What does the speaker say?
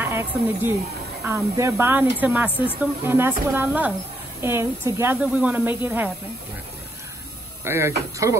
I ask them to do. They're buying into my system, and that's what I love. And together we're going to make it happen. Right. Talk about.